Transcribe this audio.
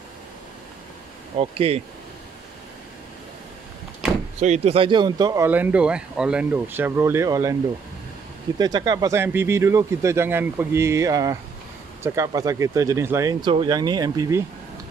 Okey. So itu saja untuk Orlando eh, Orlando, Chevrolet Orlando. Kita cakap pasal MPV dulu, kita jangan pergi cakap pasal kereta jenis lain. So yang ni MPV.